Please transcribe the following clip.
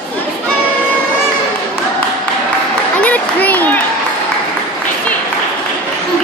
I'm gonna scream.